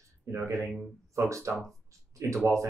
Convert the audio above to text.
You know, getting folks dumped into Waltham.